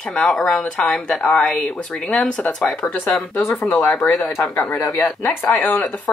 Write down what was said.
Came out around the time that I was reading them, so that's why I purchased them. Those are from the library that I haven't gotten rid of yet. Next, I own the